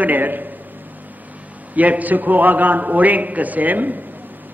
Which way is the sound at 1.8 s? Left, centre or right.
Right.